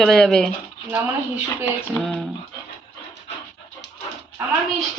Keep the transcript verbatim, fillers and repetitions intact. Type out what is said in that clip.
চলে যাবে। না, মনে হয় হিসু পেয়েছে। হুম। আমার মিষ্টি।